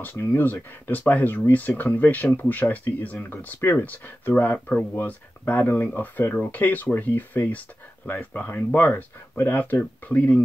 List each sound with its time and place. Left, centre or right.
0.0 s speech: left